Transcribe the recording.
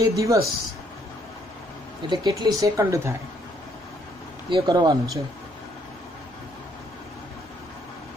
દિવસ એટલે કેટલી સેકન્ડ થાય એ કરવાનું છે.